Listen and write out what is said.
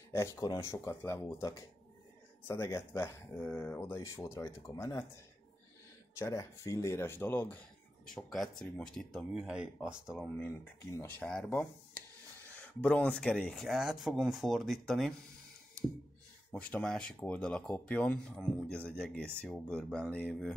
Egykoron sokat le voltak szedegetve, oda is volt rajtuk a menet. Csere, filléres dolog, sokkal egyszerűbb most itt a műhely asztalon, mint kinn a sárba. Bronzkerék, át fogom fordítani. Most a másik oldala kopjon, amúgy ez egy egész jó bőrben lévő.